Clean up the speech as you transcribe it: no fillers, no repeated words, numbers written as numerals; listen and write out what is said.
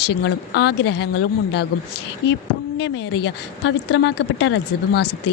ലക്ഷ്യങ്ങളും ആഗ്രഹങ്ങളും ഉണ്ടാകും. ഈ പുണ്യമേറിയ പവിത്രമാക്കപ്പെട്ട റജബ് മാസത്തിൽ.